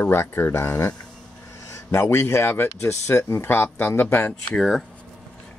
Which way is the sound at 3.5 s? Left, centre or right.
Left.